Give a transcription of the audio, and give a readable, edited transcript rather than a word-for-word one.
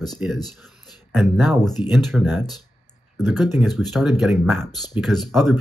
Is. And now with the internet, the good thing is we've started getting maps because other